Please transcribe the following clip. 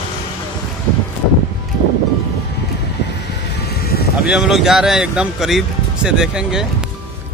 अभी हम लोग जा रहे हैं, एकदम करीब से देखेंगे।